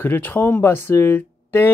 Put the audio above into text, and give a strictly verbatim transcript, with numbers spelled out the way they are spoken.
그를 처음 봤을 때.